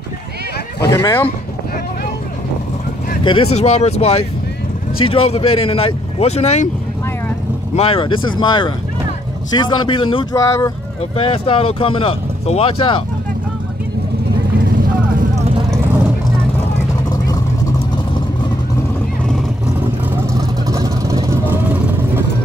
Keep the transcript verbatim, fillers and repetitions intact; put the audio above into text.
Okay, ma'am. Okay, this is Robert's wife. She drove the vet in tonight. What's your name? Myra. Myra. This is Myra. She's gonna be the new driver of Fast Auto coming up. So watch out.